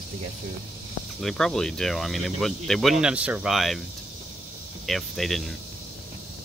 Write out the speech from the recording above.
To get food. They probably do. I mean, they wouldn't have survived if they didn't.